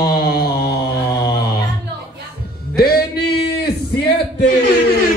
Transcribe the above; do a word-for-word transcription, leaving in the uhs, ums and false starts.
Denis siete.